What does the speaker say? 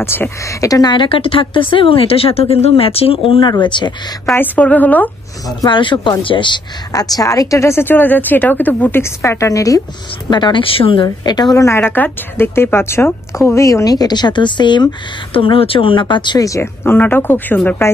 আছে। এটা নায়রা কাটে থাকতেছে এবং এটার সাথেও কিন্তু ম্যাচিং ওড়না রয়েছে। প্রাইস পড়বে হলো 1250। আচ্ছা, আরেকটা ড্রেসে চলে যাচ্ছে, এটাও কিন্তু বুটিক্স প্যাটার্নেরই, বাট অনেক সুন্দর। এটা হলো নায়রা কাট, দেখতেই পাচ্ছ, খুবই ইউনিক। এটার সাথেও সেম তোমরা হচ্ছে ওড়না পাচ্ছ, এই যে ওড়নাটাও খুব সুন্দর। প্রাইস।